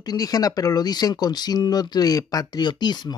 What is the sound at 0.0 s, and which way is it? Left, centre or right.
Speech, left.